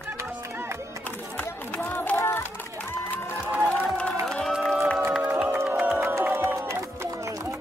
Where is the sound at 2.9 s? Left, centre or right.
Left.